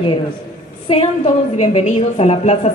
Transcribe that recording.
Sean todos bienvenidos a la Plaza.